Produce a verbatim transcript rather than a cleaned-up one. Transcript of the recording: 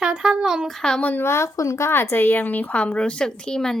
ชาวธาตุลมคะมนว่าคุณก็อาจจะยังมีความรู้สึกที่มัน